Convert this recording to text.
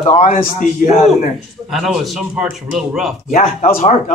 The honesty you had in there. I know some parts were a little rough. Yeah, that was hard.